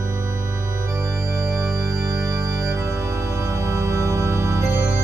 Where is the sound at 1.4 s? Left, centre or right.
Centre.